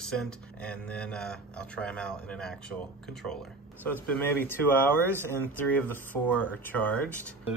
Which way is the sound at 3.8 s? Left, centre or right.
Centre.